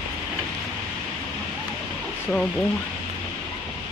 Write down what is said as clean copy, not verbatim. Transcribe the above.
Слава богу.